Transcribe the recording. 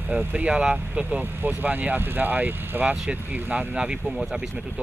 prijala toto pozvanie a teda aj vás všetkých na výpomoc, aby sme túto